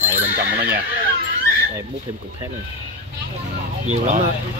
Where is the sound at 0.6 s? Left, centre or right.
Right.